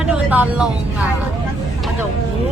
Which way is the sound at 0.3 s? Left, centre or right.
Right.